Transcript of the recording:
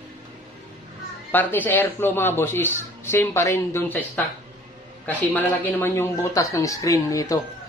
Parte sa airflow mga boss is same pa rin dun sa stock. Kasi malalaki naman yung butas ng screen nito.